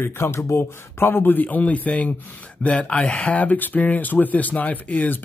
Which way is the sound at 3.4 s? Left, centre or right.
Left.